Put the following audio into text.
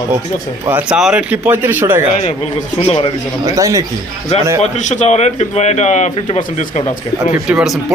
ঠিক আছে। চাওয়া রেট কি 3500 টাকা? হ্যাঁ, ভুল করছি, সুন্দর বানাই দিয়েছেন আপনি। তাই নাকি? যাক, 3500 চাওয়া রেট, কিন্তু ভাই এটা 50% ডিসকাউন্ট আজকে। 50%।